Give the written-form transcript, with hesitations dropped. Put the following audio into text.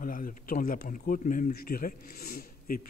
Voilà, le temps de la Pentecôte même, je dirais. Et